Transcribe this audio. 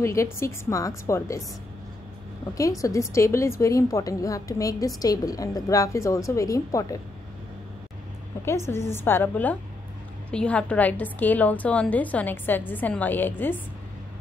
Will get 6 marks for this. Okay, so this table is very important. You have to make this table, and the graph is also very important. Okay, so this is parabola. So you have to write the scale also on this, on x-axis and y-axis.